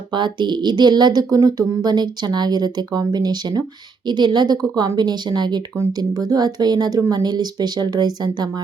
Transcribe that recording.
ಚಪಾತಿ ಇದೆಲ್ಲದಕ್ಕೂ ತುಂಬಾ ಚೆನ್ನಾಗಿರುತ್ತೆ ಕಾಂಬಿನೇಷನು. ಇದೆಲ್ಲದಕ್ಕೂ ಕಾಂಬಿನೇಷನ್ ಆಗಿ ಇಟ್ಕೊಂಡು ತಿನ್ಬೋದು. ಅಥವಾ ಏನಾದರೂ ಮನೇಲಿ ಸ್ಪೆಷಲ್ ರೈಸ್ ಅಂತ.